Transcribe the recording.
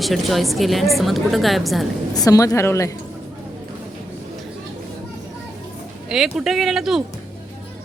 Shirt choice केले आणि समत कुठं गायब झालाय? समज हरवलाय. ए, कुठे गेलेला तू?